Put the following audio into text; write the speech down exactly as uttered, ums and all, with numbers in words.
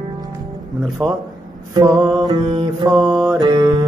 من الفا، فا مي فا ري.